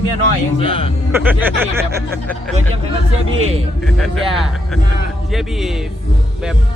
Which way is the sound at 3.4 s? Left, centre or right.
Centre.